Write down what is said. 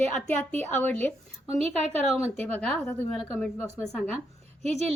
अति अति आवडले. मग मी काय करावं म्हणते बघा, आता तुम्ही मला कमेंट बॉक्समध्ये सांगा. ही जी.